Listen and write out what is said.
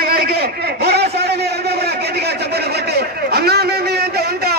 గారికి మరోసారి మీరందరూ కూడా గట్టిగా చప్పట్లు కొట్టి అన్నా మేము మీ వెంట ఉంటా.